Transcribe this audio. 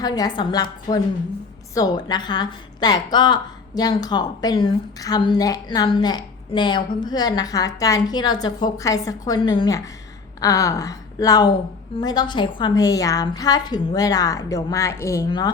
เท่านี้สำหรับคนโสดนะคะ แต่ก็ยังขอเป็นคำแนะนำแนะแนวเพื่อนๆนะคะ การที่เราจะคบใครสักคนหนึ่งเนี่ย เราไม่ต้องใช้ความพยายาม ถ้าถึงเวลาเดี๋ยวมาเองเนาะ